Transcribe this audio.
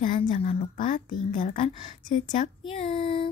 Dan jangan lupa tinggalkan jejaknya.